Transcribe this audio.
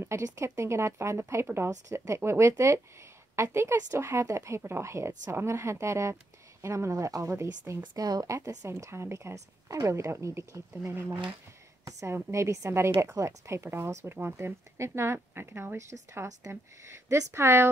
I just kept thinking I'd find the Paperdolls that went with it. I think I still have that Paperdoll head, so I'm going to hunt that up, and I'm going to let all of these things go at the same time because I really don't need to keep them anymore. So maybe somebody that collects Paperdolls would want them. If not, I can always just toss them. This pile